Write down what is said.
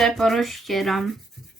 Porozcieram.